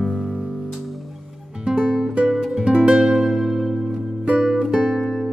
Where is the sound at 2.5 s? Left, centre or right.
Right.